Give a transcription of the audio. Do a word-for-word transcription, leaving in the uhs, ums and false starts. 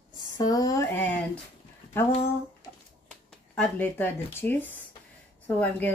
So, and I will add later the cheese. So I'm gonna.